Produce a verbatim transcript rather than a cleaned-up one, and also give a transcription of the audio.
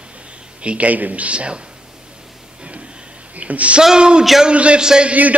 He gave himself. And so Joseph says, you